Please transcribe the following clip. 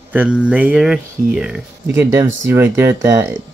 The layer here. You can definitely see right there that